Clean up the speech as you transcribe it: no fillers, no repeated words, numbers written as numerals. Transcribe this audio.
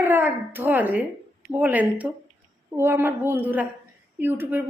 রাগ ধরে বলেন তো? ও আমার বন্ধুরা, ইউটিউবের।